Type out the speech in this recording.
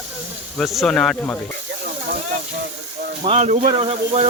208માં ગઈ. માલ ઉભો રહ્યો સાહેબ, ઉભો.